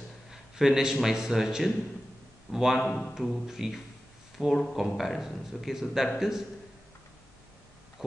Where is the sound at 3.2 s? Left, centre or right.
Centre.